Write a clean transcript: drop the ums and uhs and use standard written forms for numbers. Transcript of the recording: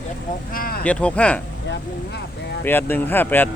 765 765 8158 8158.